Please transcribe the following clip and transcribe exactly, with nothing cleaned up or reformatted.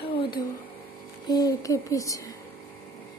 वो देखो पेड़ के पीछे।